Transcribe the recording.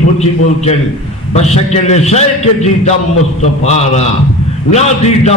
বলছেন, বাসাকেলে সাইকে দিদাম মুস্তফারা না দিদাম।